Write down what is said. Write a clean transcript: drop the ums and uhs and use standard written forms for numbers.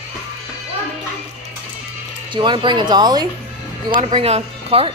Do you want to bring a dolly? Do you want to bring a cart?